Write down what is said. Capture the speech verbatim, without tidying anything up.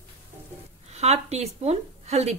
Half teaspoon हल्दी।